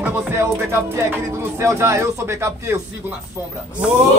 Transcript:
Você é o BK porque é querido no céu, já eu sou BK porque eu sigo na sombra.